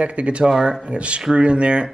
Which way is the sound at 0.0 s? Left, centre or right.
Right.